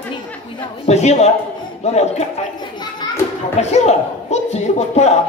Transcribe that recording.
Vagila, no veus que... Ai, Vagila, potser pots parar.